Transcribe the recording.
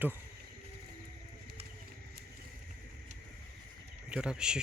ভিডিওটা।